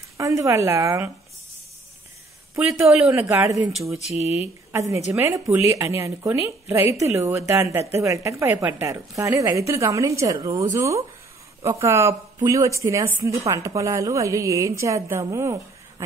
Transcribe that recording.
అందువల్ల పులితోలు ఉన్న గాడిదని చూచి అది నిజమైన పులి అని అనుకొని రైతులు దాని దగ్గర వెళ్ళటానికి భయపడ్డారు. కానీ రైతులు గమనించారు, రోజు ఒక పులి వచ్చి తినేస్తుంది పంట పొలాలు, అయ్యో ఏం చేద్దాము.